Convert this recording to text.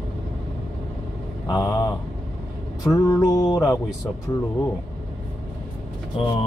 아, 블루라고 있어. 블루.